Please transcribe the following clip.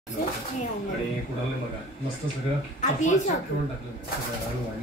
आणि कुणाला बघा मस्त सगळं करून टाकलं, सगळं.